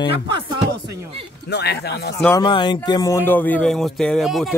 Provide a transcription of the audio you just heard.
¿Qué ha pasado, señor? No, eso no. Norma, ¿en qué mundo viven ustedes?